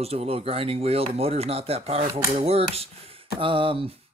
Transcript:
Of a little grinding wheel. The motor's not that powerful, but it works.